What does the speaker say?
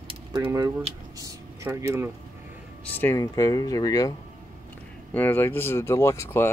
Bring them over. Try to get them a standing pose. There we go. And I was like, this is a deluxe class.